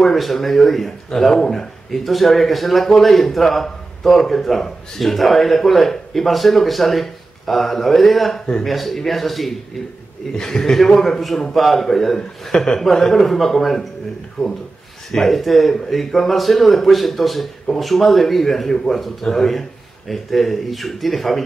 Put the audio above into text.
Jueves al mediodía, a la 1. Y entonces había que hacer la cola y entraba todos los que entraban. Sí. Yo estaba ahí en la cola y Marcelo, que sale a la vereda, me hace así. Y me llevó y me puso en un palco allá adentro. Bueno, después nos fuimos a comer juntos. Sí. Y con Marcelo después entonces, como su madre vive en Río Cuarto todavía, y tiene familia.